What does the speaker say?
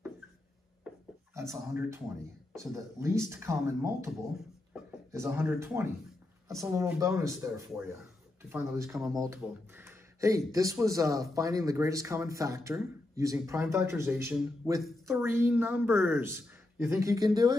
That's 120. So the least common multiple is 120. That's a little bonus there for you to find the least common multiple. Hey, this was finding the greatest common factor using prime factorization with three numbers. You think you can do it?